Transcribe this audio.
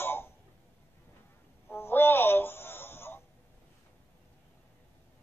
With.